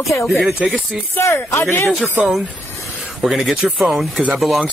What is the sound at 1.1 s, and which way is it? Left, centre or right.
Speech, left.